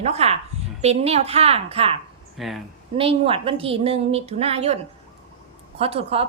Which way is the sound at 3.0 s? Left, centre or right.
Centre.